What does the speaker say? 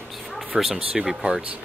for some Subie parts.